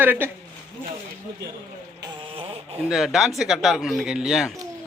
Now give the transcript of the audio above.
Rate? இந்த dance கரெக்டாக இருக்கணும் நினைக்கிறேன் இல்லையா?